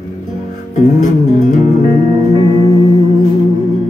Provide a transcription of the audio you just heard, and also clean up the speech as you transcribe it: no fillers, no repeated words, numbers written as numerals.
Ooh.